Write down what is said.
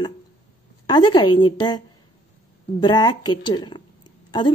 അത് കഴിഞ്ഞിട്ട് ബ്രാക്കറ്റ് ഇടണം. അതും.